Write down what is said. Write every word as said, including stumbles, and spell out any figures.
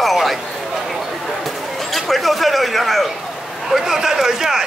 来，你飞倒车就是啥来？飞倒车就是啥？